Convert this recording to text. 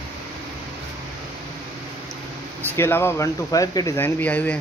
इसके अलावा 125 के डिज़ाइन भी आए हुए हैं।